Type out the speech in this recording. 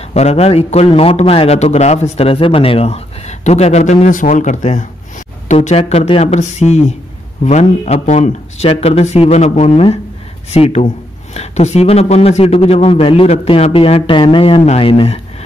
और अगर equal not में आएगा तो ग्राफ इस तरह से बनेगा। तो क्या करते हैं, इसे सॉल्व करते हैं। तो चेक करते हैं यहाँ पर C1 upon, check करते हैं C1 upon में C2। तो C1 upon में C2 की जब हम वैल्यू रखते हैं यहाँ पे, यहाँ 10 है या 9 है।